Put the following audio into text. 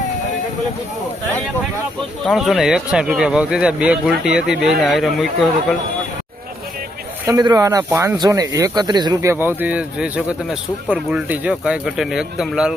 361 રૂપિયા ભાવ થયો. બે ગુલટી હતી, બેને હારે મૂક્યો છે બકલ. તો મિત્રો, આના 531 રૂપિયા ભાવ થયો. જોઈ શકો તમે, સુપર ગુલટી જો, કાંઈ ઘટે નહીં, એકદમ લાલ.